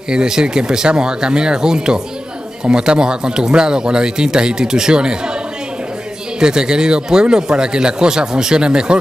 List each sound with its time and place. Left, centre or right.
0.1 s speech: centre
6.4 s speech: centre